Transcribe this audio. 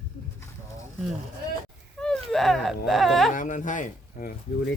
ตรงน้ำนั้นให้ อยู่ใน